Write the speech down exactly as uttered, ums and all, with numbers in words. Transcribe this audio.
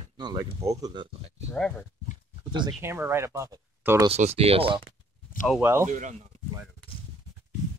No, like both of those. Like forever. But there's a camera right above it. Todos los días. Oh well. Oh well. Do it on the flight over.